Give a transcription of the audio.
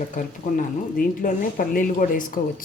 కలుపుకున్నాను. దీంట్లోనే పల్లీలు కూడా వేసుకోవచ్చు.